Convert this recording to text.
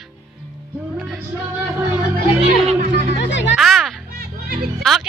Ah. Okay.